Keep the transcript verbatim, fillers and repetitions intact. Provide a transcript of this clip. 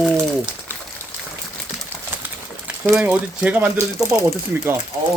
사장님, 어제 제가 만들어진 떡밥 어땠습니까?